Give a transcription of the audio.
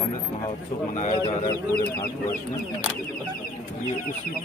अमृत महोत्सव मनाया जा रहा है पूरे भारतवर्ष में। ये उसी।